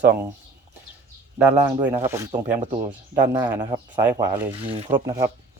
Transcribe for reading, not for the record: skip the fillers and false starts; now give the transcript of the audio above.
ส่อง ด้านล่างด้วยนะครับ ผมตรงแผงประตูด้านหน้านะครับ ซ้ายขวาเลยมีครบนะครับ